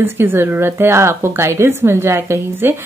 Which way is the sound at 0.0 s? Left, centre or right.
Right.